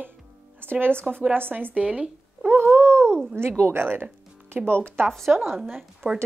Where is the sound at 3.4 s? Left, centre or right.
Right.